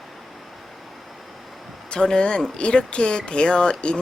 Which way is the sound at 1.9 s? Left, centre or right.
Left.